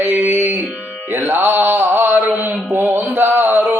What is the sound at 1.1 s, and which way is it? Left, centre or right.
Mantra, right.